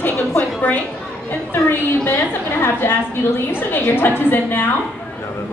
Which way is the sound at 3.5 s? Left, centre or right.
Left.